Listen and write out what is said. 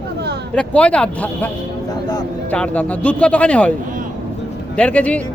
এটা কয় দাঁত? চার দাঁত না? দুধ কতখানি হয়? 1.5 কেজি।